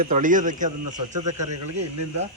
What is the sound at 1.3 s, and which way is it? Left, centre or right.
Speech, right.